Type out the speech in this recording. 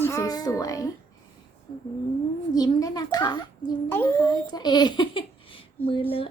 สวยๆยิ้มด้วยนะคะ ยิ้มด้วยนะคะจะเอ มือเลอะ